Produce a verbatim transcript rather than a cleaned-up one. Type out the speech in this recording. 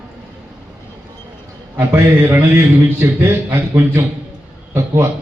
అబ్బాయి రణధీర్ గురించి చెప్తే అది కొంచెం తక్కువ.